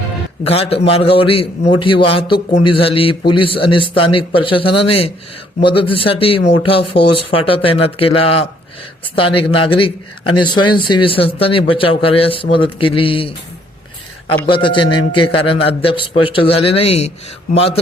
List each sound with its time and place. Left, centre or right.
0.4 s a man's voice: left
14.4 s a man's voice: centre